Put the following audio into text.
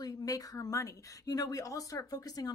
Make her money. You know, we all start focusing on